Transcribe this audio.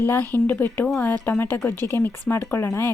ಎಲ್ಲ ಹಿಂಡಿಬಿಟ್ಟು tomato ಗೊಜ್ಜಿಗೆ mix ಮಾಡ್ಕೊಳ್ಳೋಣ.